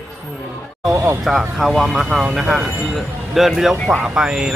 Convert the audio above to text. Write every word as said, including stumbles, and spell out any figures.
เราออกจากฮาวามาฮาวนะฮะ เดินไปเลี้ยวขวาไป